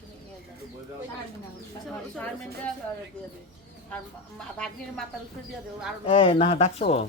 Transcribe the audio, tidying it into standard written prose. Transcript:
এই না ডাকছো?